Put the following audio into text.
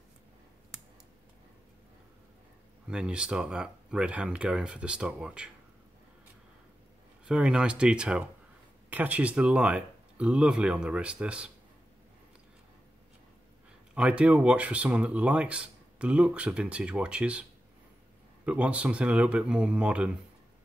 And then you start that red hand going for the stopwatch. Very nice detail. Catches the light lovely on the wrist, this. Ideal watch for someone that likes the looks of vintage watches, but wants something a little bit more modern.